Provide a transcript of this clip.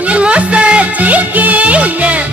Mi hermosa chiquilla.